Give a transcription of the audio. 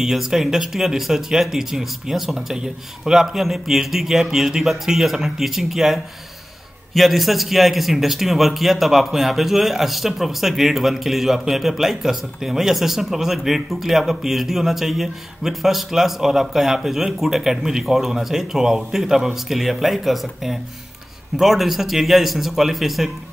Years का industry या research या टीचिंग एक्सपीरियंस होना चाहिए। तो अगर आपने PhD किया है, PhD के बाद 3 इयर्स आपने टीचिंग किया है या रिसर्च किया है, किसी इंडस्ट्री में वर्क किया, तब आपको यहाँ पे जो है assistant professor grade 1 के लिए जो आपको यहाँ पे अप्लाई कर सकते हैं। वही assistant professor grade 2 के लिए आपका PhD होना चाहिए with first class और आपका यहाँ पे जो है good academic record होना चाहिए थ्रू आउट, ठीक है, तब आप इसके लिए अप्लाई कर सकते हैं। Broad research area essential qualification।